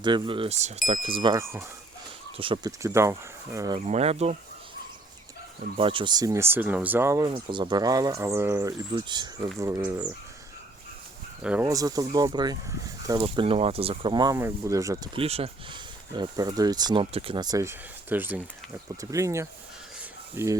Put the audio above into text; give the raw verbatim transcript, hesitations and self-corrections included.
Дивлюсь так зверху, то що підкидав е, меду. Бачу, сім'ї сильно взяли, ну, позабирали, але йдуть в розвиток добрий. Треба пильнувати за кормами, буде вже тепліше. Е, Передають синоптики на цей тиждень потепління. І